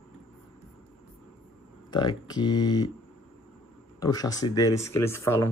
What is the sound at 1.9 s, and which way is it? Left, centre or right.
Speech, centre.